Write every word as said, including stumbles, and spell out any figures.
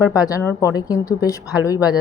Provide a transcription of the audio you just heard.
বাজানোর পরে কিন্তু বেশ ভালোই বাজা।